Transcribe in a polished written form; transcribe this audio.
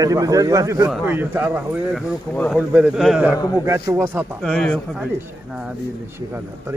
تاع الرحويه يقول لكم روحوا البلدية تاعكم وقعدتوا وسطا. معليش احنا هذه الانشغال.